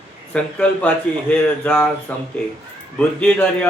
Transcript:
संकल्पाची हेर जाण संपते. बुद्धिदर्या.